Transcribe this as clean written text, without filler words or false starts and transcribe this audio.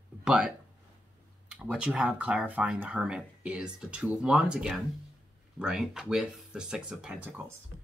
But what you have clarifying the Hermit is the Two of Wands again, right, with the Six of Pentacles.